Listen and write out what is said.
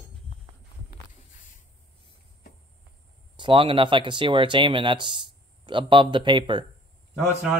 It's long enough I can see where it's aiming. That's above the paper. No, it's not.